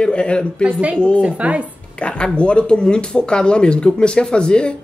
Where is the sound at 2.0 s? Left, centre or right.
Left.